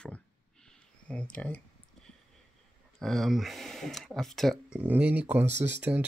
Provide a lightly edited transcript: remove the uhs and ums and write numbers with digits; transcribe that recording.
From. Okay. After many consistent